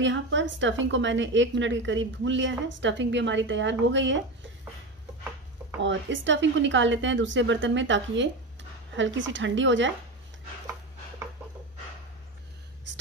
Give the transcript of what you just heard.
यहाँ पर स्टफिंग को मैंने 1 मिनट के करीब भून लिया है। स्टफिंग भी हमारी तैयार हो गई है और इस स्टफिंग को निकाल लेते हैं दूसरे बर्तन में ताकि ये हल्की सी ठंडी हो जाए।